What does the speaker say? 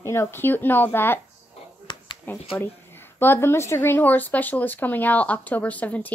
You know, cute and all that. Thanks, buddy. But the Mr. Green Horror Special is coming out October 17th.